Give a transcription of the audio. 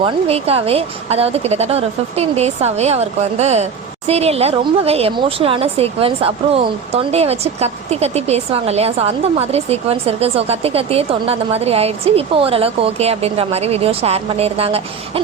1 வீக்காகவே, அதாவது கிட்டத்தட்ட ஒரு 15 டேஸாகவே அவருக்கு வந்து சீரியலில் ரொம்பவே எமோஷ்னலான சீக்வன்ஸ், அப்புறம் தொண்டையை வச்சு கத்தி கத்தி பேசுவாங்க இல்லையா, ஸோ அந்த மாதிரி சீக்வன்ஸ் இருக்குது. ஸோ கத்தி கத்தியே தொண்டை அந்த மாதிரி ஆயிடுச்சு. இப்போ ஓரளவுக்கு ஓகே அப்படின்ற மாதிரி வீடியோ ஷேர் பண்ணியிருந்தாங்க. அண்ட்